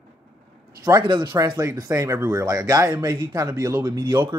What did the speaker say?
Striking doesn't translate the same everywhere. Like a guy in MMA, he kind of be a little bit mediocre.